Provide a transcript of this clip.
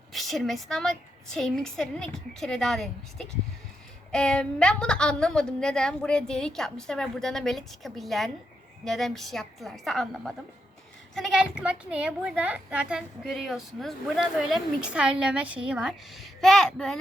Pişirmesini ama şey mikserini iki kere daha denemiştik. Ben bunu anlamadım. Neden buraya delik yapmışlar ve buradan da böyle çıkabilen neden bir şey yaptılarsa anlamadım. Sonra geldik makineye. Burada zaten görüyorsunuz. Burada böyle mikserleme şeyi var. Ve böyle.